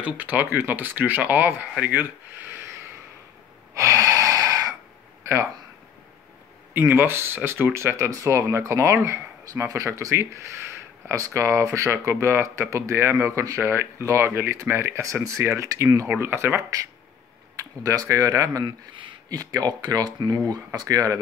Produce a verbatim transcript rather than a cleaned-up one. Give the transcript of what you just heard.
Et opptak uten at det skrur seg av. Herregud. Ja. Ingvass er stort sett en sovende kanal, som jeg forsøkte å si. Jeg skal forsøke å bøte på det med å kanskje lage litt mer essensielt innhold etter hvert. Og det skal jeg gjøre, men ikke akkurat nå. Jeg skal gjøre det.